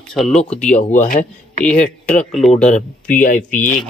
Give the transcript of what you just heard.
अच्छा लुक दिया हुआ है। ये है truck loader VIP।